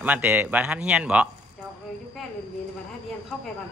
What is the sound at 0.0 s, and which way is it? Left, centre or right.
Speech, centre.